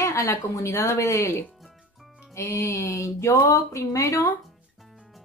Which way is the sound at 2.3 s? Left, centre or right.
Left.